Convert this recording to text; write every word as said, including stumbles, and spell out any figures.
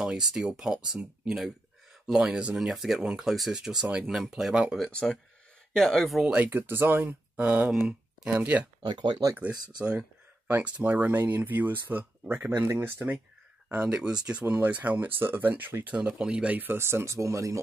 Steel pots and, you know, liners, and then you have to get one closest to your side and then play about with it. So, yeah, overall a good design. Um, and yeah, I quite like this. So thanks to my Romanian viewers for recommending this to me. And it was just one of those helmets that eventually turned up on eBay for sensible money, not